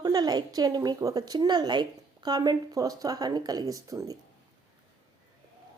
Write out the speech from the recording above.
Like చేయండి. మీకు ఒక చిన్న లైక్, కామెంట్ ప్రోత్సాహాన్ని కలిగిస్తుంది.